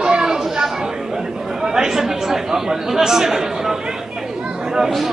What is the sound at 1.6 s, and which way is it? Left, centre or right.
Speech, centre.